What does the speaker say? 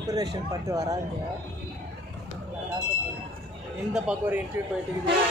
Preparation பண்ணிட்டு வராங்க. இந்த பக்கம் ஒரு இன்டர்வியூ போயிட்டு இருக்குது.